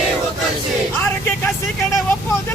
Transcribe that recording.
ಆರೋಗ್ಯ ಖಾಸಗೀಕರಣ ಒಪ್ಪುವುದಿಲ್ಲ.